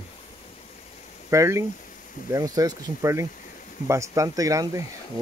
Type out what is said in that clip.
Perlin, vean ustedes que es un perlin bastante grande.